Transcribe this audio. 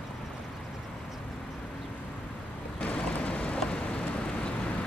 (no speech)